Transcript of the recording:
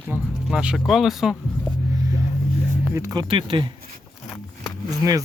Наше колесо відкрутити знизу.